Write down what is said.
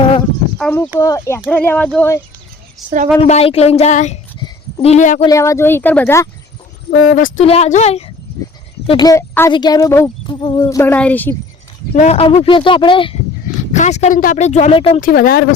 અમુક યાત્રા લેવા જોઈએ, શ્રવણ બાઇક લઈને જાય, દિલિયાકો લેવા જોઈએ, ઇતર બધા વસ્તુ લેવા જોઈએ. એટલે આ જગ્યાએ અમે બહુ બનાવી છે ને અમુક ફેર તો આપણે ખાસ કરીને તો આપણે ઝોમેટોમાંથી વધારે.